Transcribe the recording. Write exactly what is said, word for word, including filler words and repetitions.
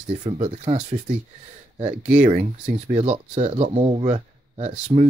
Different, but the Class fifty uh, gearing seems to be a lot, uh, a lot more uh, uh, smooth.